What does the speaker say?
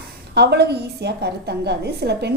அவ்வளவு ஈஸியாக கரு தங்காது. சில பெண்